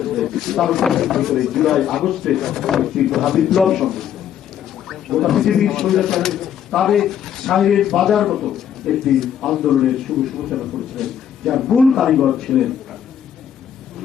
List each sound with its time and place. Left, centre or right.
0.0 s speech: centre